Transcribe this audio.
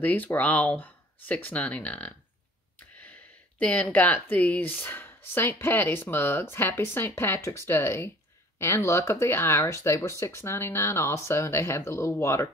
These were all $6.99. Then got these St. Patty's mugs, Happy St. Patrick's Day and Luck of the Irish. They were $6.99 also, and they have the little water.